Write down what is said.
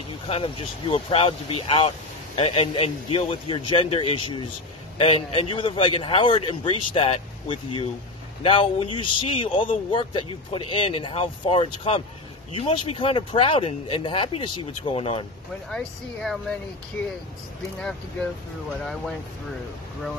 You kind of just, you were proud to be out and deal with your gender issues. And you were the flag, and Howard embraced that with you. Now, when you see all the work that you've put in and how far it's come, you must be kind of proud and happy to see what's going on. When I see how many kids didn't have to go through what I went through growing